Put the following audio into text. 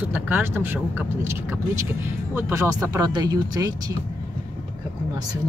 Тут на каждом шагу каплички, каплички. Вот, пожалуйста, продают эти, как у нас в